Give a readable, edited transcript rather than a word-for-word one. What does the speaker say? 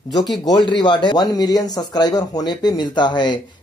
जो कि gold reward है 1 मिलियन सब्सक्राइबर होने पे मिलता है।